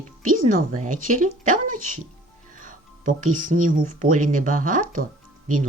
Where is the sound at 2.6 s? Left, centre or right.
Right.